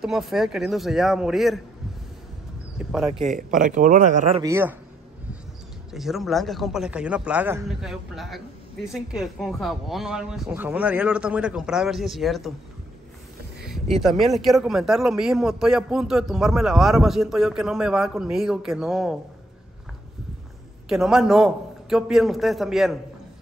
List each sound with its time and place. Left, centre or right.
0.0 s a man's voice: centre
2.8 s a man's voice: centre
3.2 s a man's voice: right
4.4 s speech: centre
5.9 s a man's voice: centre
13.6 s a man's voice: centre
20.9 s a man's voice: centre